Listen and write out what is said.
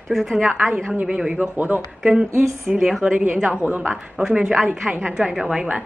就是参加阿里他们那边有一个活动，跟一席联合的一个演讲活动吧，然后顺便去阿里看一看，转一转，玩一玩。